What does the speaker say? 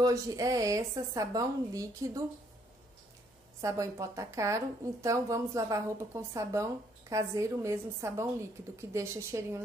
Hoje é essa, sabão líquido. Sabão em pó tá caro, então vamos lavar roupa com sabão caseiro mesmo, sabão líquido, que deixa cheirinho.